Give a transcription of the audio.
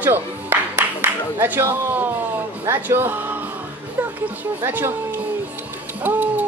Nacho. Nacho. Nacho. Look at your Nacho. Face. Oh.